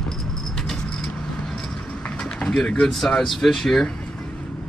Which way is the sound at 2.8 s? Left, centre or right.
Centre.